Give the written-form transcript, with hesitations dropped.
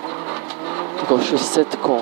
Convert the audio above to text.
Gauche 7 court.